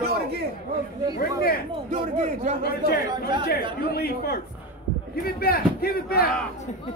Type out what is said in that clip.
Do it again. Bring that. Do it again, Jeff. Let's go. You lead first. Give it back. Give it back.